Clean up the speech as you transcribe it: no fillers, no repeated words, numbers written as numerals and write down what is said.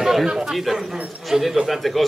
Fidati, sono dentro tante cose.